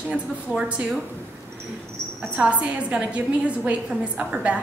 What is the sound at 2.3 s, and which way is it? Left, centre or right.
A woman's voice, centre.